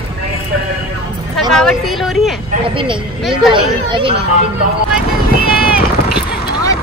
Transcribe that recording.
थकावट फील हो रही है? अभी नहीं, बिल्कुल नहीं, अभी नहीं। चल रही है।